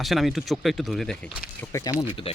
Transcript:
আসেন আমি একটু চোখটা একটু ধরে দেখাই, চোখটা কেমন একটু দেখাই।